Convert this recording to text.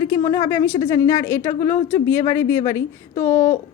কি মনে হবে আমি সেটা জানি না। আর এটাগুলো হচ্ছে বিয়েবাড়ি তো।